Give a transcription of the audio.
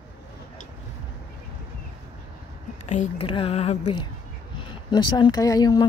Ay, grabe. Nasaan kaya yung mga